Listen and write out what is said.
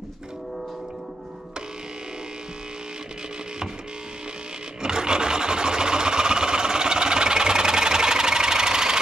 (no speech)